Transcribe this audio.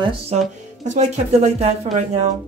So that's why I kept it like that for right now.